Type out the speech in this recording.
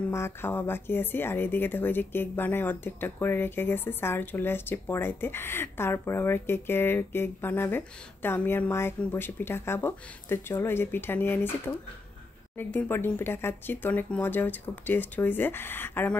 মা খাওয়া বাকি আছে। আর এদিকে দেখো এই যে কেক বানায় অর্ধেকটা করে রেখে গেছে, স্যার চলে আসছে পড়াইতে, তারপর আবার কেক বানাবে। তো আমি আর মা এখন বসে পিঠা খাবো। তো চলো এই যে পিঠা নিয়ে এনেছি, তো অনেকদিন পর ডিম পিঠা খাচ্ছি, তো অনেক মজা হচ্ছে, খুব টেস্ট হয়েছে। আর আমার